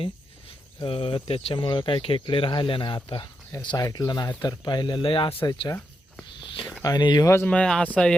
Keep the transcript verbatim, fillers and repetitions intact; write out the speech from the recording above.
अं, त्याच्यामुळं काही खेकडे राहिले नाही आता या साईडला, नाही तर पहिले लय असायच्या. आणि ह्योच मग असा.